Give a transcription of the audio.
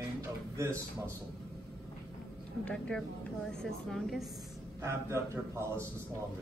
Of this muscle? Abductor pollicis longus. Abductor pollicis longus.